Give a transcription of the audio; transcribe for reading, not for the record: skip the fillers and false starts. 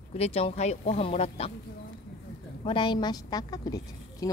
グレちゃんおはよう。ご飯もらった？もらいましたか、グレちゃん。昨日。